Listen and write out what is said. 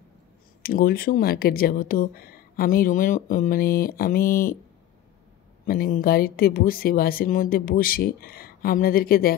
গোলসুক market যাব। তো আমি রুমের মানে আমি মানে গাড়িতে বসে, বাসের মধ্যে বসে আপনাদেরকে।